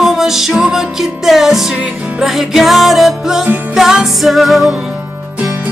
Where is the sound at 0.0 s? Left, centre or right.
Centre.